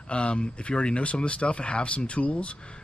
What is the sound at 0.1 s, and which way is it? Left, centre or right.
Speech, left.